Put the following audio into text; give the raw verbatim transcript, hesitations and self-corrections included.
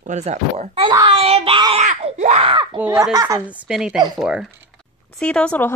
What is that for? Well, what is the spinny thing for? See those little